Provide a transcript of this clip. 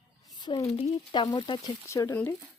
So అండి tomato చెట్టు చూడండి.